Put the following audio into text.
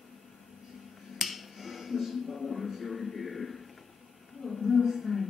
Мы сделаем перерыв. Вы устали.